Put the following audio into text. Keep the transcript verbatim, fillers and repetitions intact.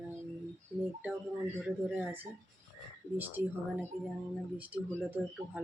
মেঘটাও কেমন ধরে ধরে আছে, বৃষ্টি হবে নাকি জানি না, বৃষ্টি হলে তো একটু ভালো।